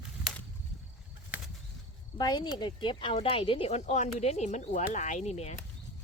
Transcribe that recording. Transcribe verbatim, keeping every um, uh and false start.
ใบนี่ก็เก็บเอาได้เด้นี่อ่อนๆอยู่เด้นี่มันอัวหลายนี่แหม